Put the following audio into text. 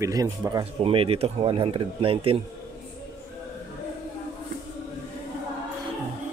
Bilhin. Baka pumedi ito, 119.